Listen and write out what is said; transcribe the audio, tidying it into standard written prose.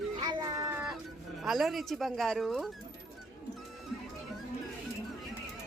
Hello Richie బంగారు.